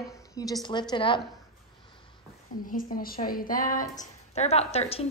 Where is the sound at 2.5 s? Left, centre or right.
Left.